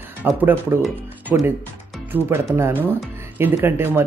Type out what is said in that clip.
అప్పుడప్పుడు కొన్ని చూపెడుతున్నాను, ఎందుకంటే మరి.